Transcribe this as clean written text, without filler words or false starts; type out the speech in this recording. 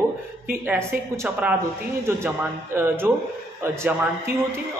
कि ऐसे कुछ अपराध होती हैं जो जमानती होती हैं।